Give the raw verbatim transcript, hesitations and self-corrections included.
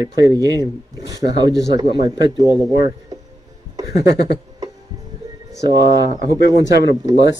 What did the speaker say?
Play the game. I would just like let my pet do all the work. So uh, I hope everyone's having a blessed.